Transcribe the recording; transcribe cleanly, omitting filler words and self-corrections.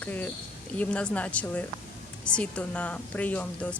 Їм назначили Сіту на прийом до.